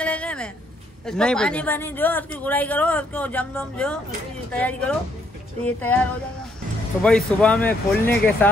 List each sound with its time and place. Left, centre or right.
0.0 s a sound: centre
1.0 s speech: centre
7.0 s speech: centre